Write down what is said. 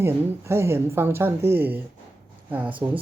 ให้เห็นฟังก์ชันที่0